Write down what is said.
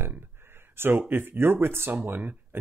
So if you're with someone and